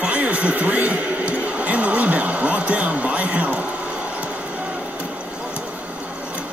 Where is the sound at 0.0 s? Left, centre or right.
Right.